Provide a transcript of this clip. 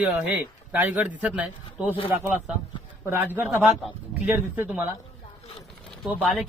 हे राजगड दिसत नाही, तो सुद्धा दाखवला असता, पण राजगडचा भाग क्लिअर दिसतोय तुम्हाला. तो बाले.